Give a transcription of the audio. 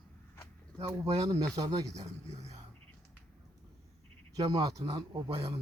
Ya o bayanın mezarına gidelim diyor ya. Cemaatine o bayanın.